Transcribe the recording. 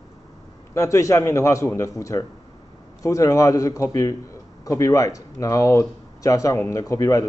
那最下面的话是我们的 footer，footer 的话就是 copyright，然后加上我们的 copyright。